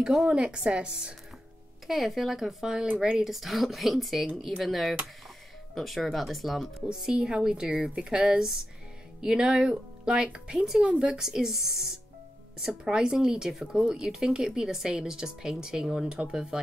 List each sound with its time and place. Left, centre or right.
0.3 s speech: right
1.9 s speech: centre
6.9 s speech: centre
11.1 s speech: centre